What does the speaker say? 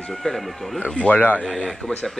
Opel à moteur Lotus. Voilà. Comment ça s'appelait?